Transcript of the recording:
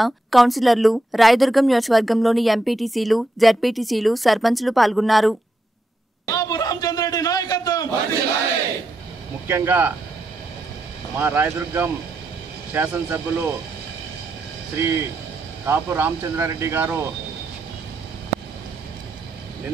కౌన్సిలర్లు, రాయదుర్గం నియోజకవర్గంలోని ఎంపీటీసీలు, జడ్పీటీసీలు, సర్పంచ్లు పాల్గొన్నారు. ముఖ్యంగా మా రాయదుర్గం శాసనసభ్యులు శ్రీ కాపు రామచంద్రారెడ్డి గారు.